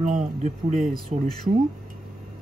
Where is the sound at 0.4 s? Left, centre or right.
Right.